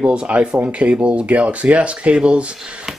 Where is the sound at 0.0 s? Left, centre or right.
Right.